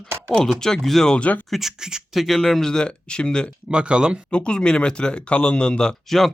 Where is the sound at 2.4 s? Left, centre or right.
Centre.